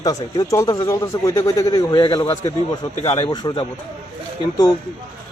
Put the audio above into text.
চলতেছে, কিন্তু চলতেছে চলতেছে কইতে কইতে কইতে হয়ে গেল আজকে 2 বছর থেকে 2.5 বছর যাবত। কিন্তু।